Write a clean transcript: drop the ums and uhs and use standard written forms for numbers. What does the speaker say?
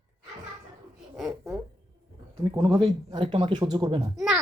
তুমি কোনোভাবেই আরেকটা মাকে সহ্য করবে না? না।